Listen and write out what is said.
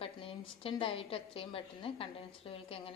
പെട്ടെന്ന് ഇൻസ്റ്റന്റ് ആയിട്ട് എത്രയും പെട്ടെന്ന് കണ്ടൻസ്ഡ് മിൽക്ക് എങ്ങനെ